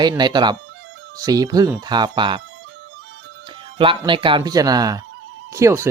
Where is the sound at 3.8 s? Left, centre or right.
Centre.